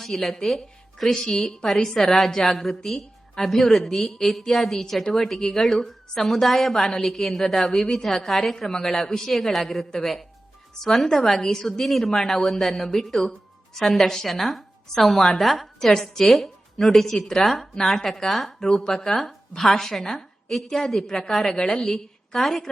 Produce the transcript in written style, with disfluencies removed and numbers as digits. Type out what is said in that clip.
ಶೀಲತೆ, ಕೃಷಿ, ಪರಿಸರ ಜಾಗೃತಿ, ಅಭಿವೃದ್ಧಿ ಇತ್ಯಾದಿ ಚಟುವಟಿಕೆಗಳು ಸಮುದಾಯ ಬಾನುಲಿ ಕೇಂದ್ರದ ವಿವಿಧ ಕಾರ್ಯಕ್ರಮಗಳ ವಿಷಯಗಳಾಗಿರುತ್ತವೆ. ಸ್ವಂತವಾಗಿ ಸುದ್ದಿ ನಿರ್ಮಾಣ ಒಂದನ್ನು ಬಿಟ್ಟು ಸಂದರ್ಶನ, ಸಂವಾದ, ಚರ್ಚೆ, ನುಡಿಚಿತ್ರ, ನಾಟಕ, ರೂಪಕ, ಭಾಷಣ ಇತ್ಯಾದಿ ಪ್ರಕಾರಗಳಲ್ಲಿ ಕಾರ್ಯಕ್ರಮ.